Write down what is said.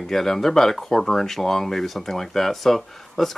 Get them. They're about a quarter inch long, maybe something like that. So let's